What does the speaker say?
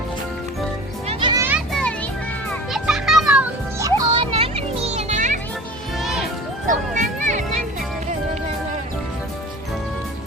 สวัสดีค่ะพี่ฟ้าเราที่โคนนะมันมีนะ ตรงนั้นน่ะนั่นน่ะ